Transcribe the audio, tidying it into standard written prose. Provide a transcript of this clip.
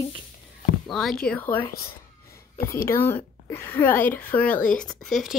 Lodge your horse if you don't ride for at least 15.